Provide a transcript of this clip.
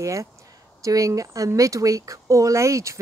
Here, doing a midweek all-age